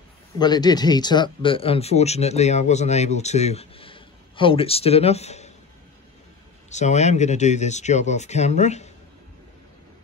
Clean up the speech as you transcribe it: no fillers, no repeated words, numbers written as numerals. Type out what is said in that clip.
Well, it did heat up, but unfortunately I wasn't able to hold it still enough. So I am going to do this job off camera.